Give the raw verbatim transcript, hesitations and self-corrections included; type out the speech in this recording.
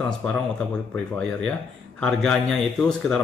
Transparent water purifier ya. Harganya itu sekitar.